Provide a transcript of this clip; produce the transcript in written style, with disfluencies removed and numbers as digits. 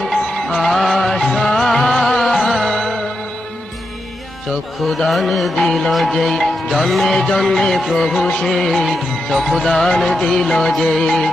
আশা। চক্ষুদান দিল যেই জন্মে জন্মে প্রভু সেই, চক্ষুদান দিল যেই।